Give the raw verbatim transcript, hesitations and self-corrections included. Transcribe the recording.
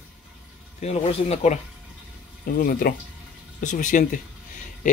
Tiene lo grueso de una cora. Es donde entró. Es suficiente.